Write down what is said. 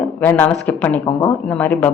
வேண்டாம்னு ஸ்கிப் பண்ணிக்கோங்க. இந்த மாதிரி.